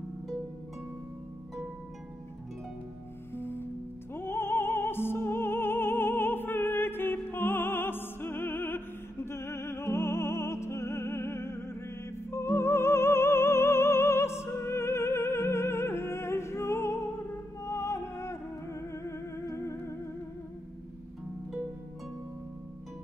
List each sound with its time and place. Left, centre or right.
3.3 s music: left